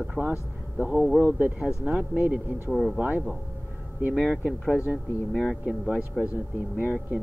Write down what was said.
Across the whole world that has not made it into a revival. The American president, the American vice president, the American